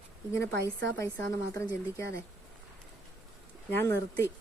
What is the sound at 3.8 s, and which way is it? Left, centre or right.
Speech, left.